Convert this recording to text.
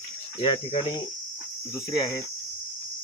या ठिकाणी दुसरी आहेत.